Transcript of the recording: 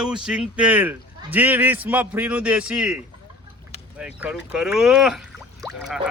એવું સિંગ તેલ જી 20 માં ફ્રીનું દેશી. ભાઈ, ખરું ખરું.